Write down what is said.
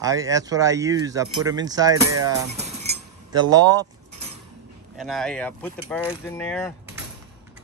That's what I use. I put them inside the loft, and I put the birds in there.